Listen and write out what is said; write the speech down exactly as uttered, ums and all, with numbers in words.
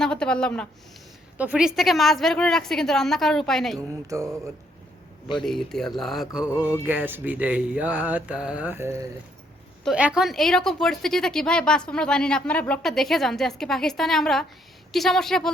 করতে পারলাম না। তো ফ্রিজ থেকে মাছ বের করে রাখছি, কিন্তু রান্না করার উপায় নাই। तुम तो बड़ी चालाक हो, गैस भी नहीं आता है। তো এখন এইরকম পরিস্থিতিতে কীভাবে বাঁচবো আমরা জানি না। আপনারা ব্লগটা দেখে যান যে আজকে পাকিস্তানে আমরা কী সমস্যায়।